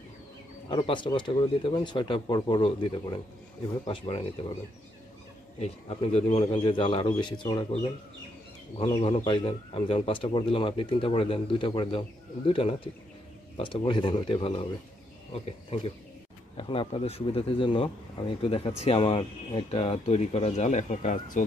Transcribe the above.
আরও 5টা 5টা করে দিতে পারেন, 6টা পর পরও দিতে পারেন, এভাবে পাশ বাড়ায় নিতে পারবেন। এই আপনি যদি মনে করেন যে জাল আরও বেশি চওড়া করবেন, ঘন ঘন পাশ দেন। আমি যেমন 5টা পর দিলাম, আপনি 3টা পরে দেন, 2টা পরে দেন, 2টা না ঠিক 5টা পরে দেন, ওইটাই ভালো হবে। ওকে, thank you. এখন আপনাদের সুবিধার জন্য আমি একটু দেখাচ্ছি আমার একটা তৈরি করা জাল, এখন কাজ চলছে।